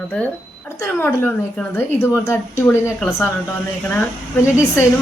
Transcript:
അടുത്തൊരു മോഡൽ വന്നേക്കണത് ഇതുപോലത്തെ അടിപൊളി നെക്ലസ് ആണ് കേട്ടോ വന്നേക്കണത്. വലിയ ഡിസൈനും.